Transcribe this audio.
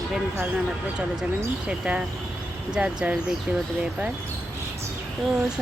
ভালো না লাগলে চলে যাবেন, সেটা যার যার ব্যক্তিগত ব্যাপার। তো।